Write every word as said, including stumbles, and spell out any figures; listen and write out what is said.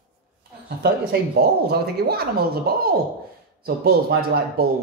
I thought you were saying balls. I was thinking, what animal's a ball? So bulls, why do you like bulls?